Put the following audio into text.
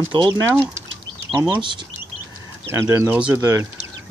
Old now, almost. And then those are the